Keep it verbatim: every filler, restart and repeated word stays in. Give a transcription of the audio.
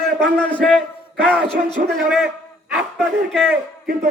বাংলাদেশে কারা সংসদে যাবে, আপনাদেরকে কিন্তু।